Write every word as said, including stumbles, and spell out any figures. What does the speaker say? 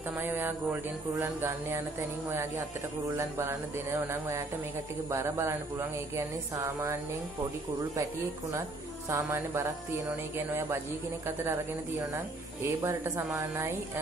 තමයි ඔයා ගෝල්ඩියන් කුරුල්ලන් ගන්න යන තැනින් ඔයාගේ අතට කුරුල්ලන් බලන්න දෙනව නම් ඔයාට මේ කට්ටියගේ බර බලන්න පුළුවන්. ඒ කියන්නේ සාමාන්‍යයෙන් පොඩි කුරුල් පැටියෙක් වුණත් සාමාන්‍ය බරක් තියෙනවනේ. ඒ කියන්නේ ඔයා බජී කෙනෙක් අතට අරගෙන තියෙනවා නම් ඒ බරට සමානයි.